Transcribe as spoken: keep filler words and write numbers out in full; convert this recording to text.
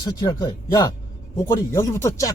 설치할 거야. 야, 옷걸이 여기부터 쫙.